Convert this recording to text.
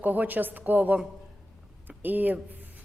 Кого частково. І